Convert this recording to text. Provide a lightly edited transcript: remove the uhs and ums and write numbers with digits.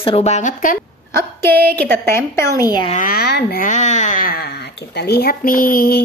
Seru banget kan? Oke, kita tempel nih ya. Nah, kita lihat nih.